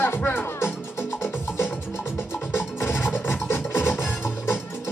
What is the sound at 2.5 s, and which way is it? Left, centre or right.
Music, left.